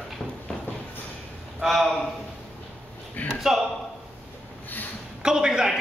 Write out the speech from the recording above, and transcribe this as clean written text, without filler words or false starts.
So, a couple things I